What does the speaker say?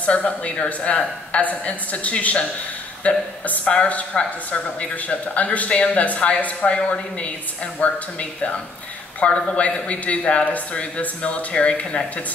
Servant leaders and as an institution that aspires to practice servant leadership, to understand those highest priority needs and work to meet them. Part of the way that we do that is through this military connected.